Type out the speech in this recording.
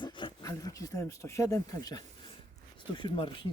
Ale wycisnąłem 107, także 107 rocznica.